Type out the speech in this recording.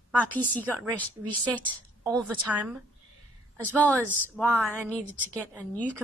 My PC got reset all the time, as well as why I needed to get a new